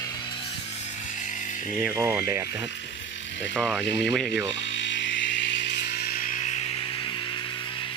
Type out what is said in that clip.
อันนี้ก็แดดนะครับ แต่ก็ยังมีเมฆอยู่